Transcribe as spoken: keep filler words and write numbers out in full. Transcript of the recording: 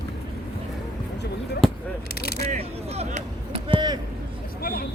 혹시 뭐 힘들어? 네.